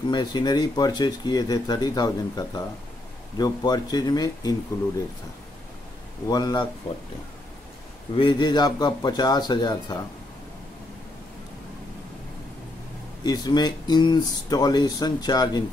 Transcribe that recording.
Machinery purchase किए थे 30,000 का था, जो परचेज में इंक्लूडेड था 1,40,000। वेजेज आपका 50,000 था, इसमें इंस्टॉलेशन चार्ज।